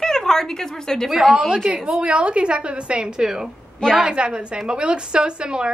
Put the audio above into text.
Kind of hard because we're so different in ages. We all look exactly the same too. Well, not exactly the same, but we look so similar.